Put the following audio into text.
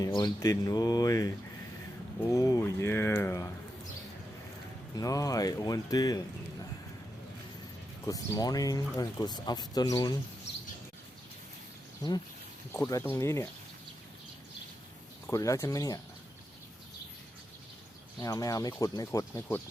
โอวัลตินโว้ย โอ้เย่ น้อยโอวัลติน Good morning เอ้ย Good afternoon หืมขุดอะไรตรงนี้เนี่ย ขุดแล้วใช่ไหมเนี่ย ไม่เอาไม่เอาไม่ขุดไม่ขุดไม่ขุด